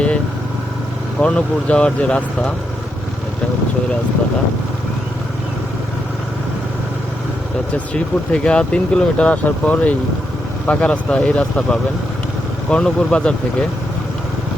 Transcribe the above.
কর্ণপুর যাওয়ার যে রাস্তা, এটা হচ্ছে ওই রাস্তাটা। এটা হচ্ছে শ্রীপুর থেকে 3 কিলোমিটার আসার পর এই পাকা রাস্তা, এই রাস্তা পাবেন কর্ণপুর বাজার থেকে।